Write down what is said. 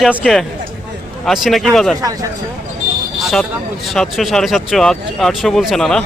আজকে আসছি না কি বাজার? 700, 750, 800 বলছে না? না।